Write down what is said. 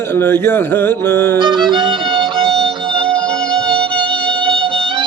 Hele gel hele.